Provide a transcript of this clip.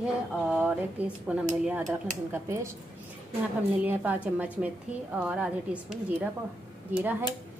है और 1 टीस्पून हमने लिया अदरक लहसुन का पेस्ट। यहाँ पर हमने लिया है 5 चम्मच मेथी और आधे टीस्पून जीरा है।